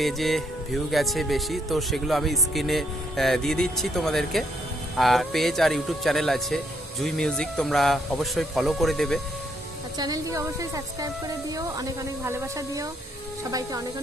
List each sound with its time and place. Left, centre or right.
0.0 s speech: centre
10.0 s speech: centre